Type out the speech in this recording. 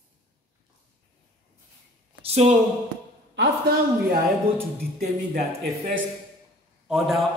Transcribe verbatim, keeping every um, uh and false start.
So after we are able to determine that a first order.